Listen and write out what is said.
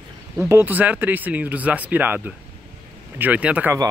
1.0 3 cilindros aspirado de 80 cavalos.